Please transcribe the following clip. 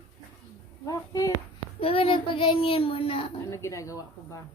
Bakit? Mama, nagpaganyan mo na. Ano ginagawa ko ba?